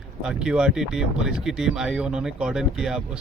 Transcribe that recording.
QRT team, police की team आई, उन्होंने कॉर्डन किया।